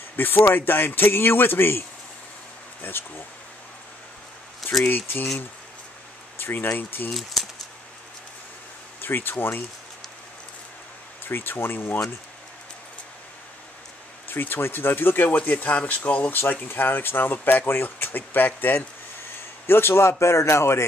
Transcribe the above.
Before I die, I'm taking you with me. That's cool. 318, 319, 320, 321, 322. Now, if you look at what the Atomic Skull looks like in comics now, look back when he looked like back then, he looks a lot better nowadays.